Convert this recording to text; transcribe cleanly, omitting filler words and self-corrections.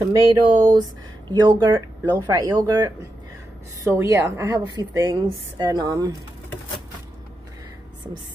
Tomatoes, yogurt, low-fat yogurt. So yeah, I have a few things and some.